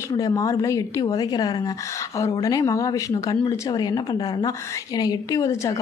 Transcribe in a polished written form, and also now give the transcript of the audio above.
மார்பில் எட்டி உதைக்கிறாருங்க. அவர் உடனே மகாவிஷ்ணு கண் முழிச்சு அவர் என்ன பண்ணுறாருன்னா, என்னை எட்டி உதைச்ச.